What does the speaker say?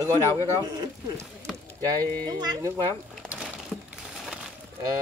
Gội đầu cho con. Chai nước mắm.